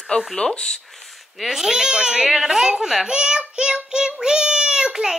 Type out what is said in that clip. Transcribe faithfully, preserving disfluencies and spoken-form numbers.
Ook los. Dus binnenkort weer de volgende. Heel, heel, heel, heel klein.